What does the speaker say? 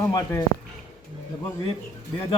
માટે લગભગ 2000.